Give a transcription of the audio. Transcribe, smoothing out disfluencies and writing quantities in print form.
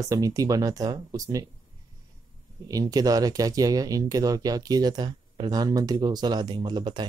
समिति बना था उसमें इनके द्वारा क्या किया गया, इनके द्वारा क्या किया जाता है, प्रधानमंत्री को सलाह देंगे, मतलब बताएं।